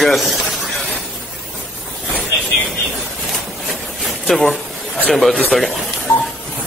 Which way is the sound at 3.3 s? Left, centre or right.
Centre.